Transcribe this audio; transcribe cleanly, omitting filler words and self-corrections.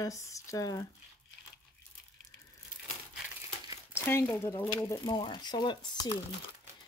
Just tangled it a little bit more. So let's see.